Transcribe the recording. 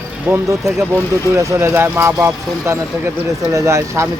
বন্ধু থেকে বন্ধু দূরে চলে যায়, মা বাপ সন্তানের থেকে দূরে চলে যায়, স্বামী।